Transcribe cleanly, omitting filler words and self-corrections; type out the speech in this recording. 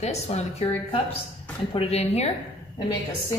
This, one of the Keurig cups, and put it in here and make a single.